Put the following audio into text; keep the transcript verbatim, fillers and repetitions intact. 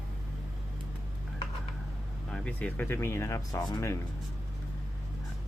หน่วยพิเศษก็จะมีนะครับสองหนึ่ง